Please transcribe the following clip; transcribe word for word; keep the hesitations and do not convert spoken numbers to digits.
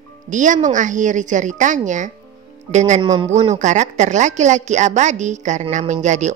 Dia mengakhiri ceritanya dengan membunuh karakter laki-laki abadi karena menjadi.